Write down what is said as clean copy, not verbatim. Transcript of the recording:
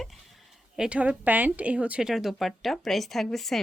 এটা হবে প্যান্ট, এই হচ্ছে এটার দোপাট্টা। প্রাইস থাকবে সেম।